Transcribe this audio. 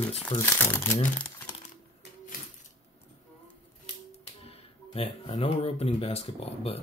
This first one here. Man, I know we're opening basketball, but